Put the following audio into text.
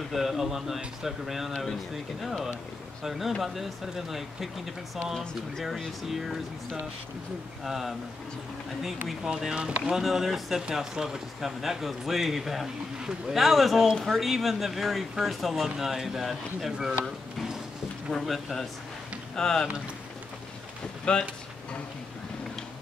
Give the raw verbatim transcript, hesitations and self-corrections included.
The alumni stuck around, I was thinking, oh, if I'd have known about this, I'd have been like picking different songs from various years and stuff. Um, I think We Fall Down. Well, no, there's Steadfast Love, which is coming. That goes way back. That was old for even the very first alumni that ever were with us. Um, but.